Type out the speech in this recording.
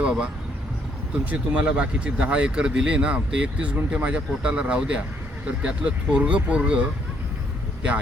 बाबा, तुमची तुम्हाला बाकीची 10 एकर दिली ना, ते 31 गुंठे माझ्या पोटाला राहू द्या. तर त्यातलं थोरगं पोरगं त्या.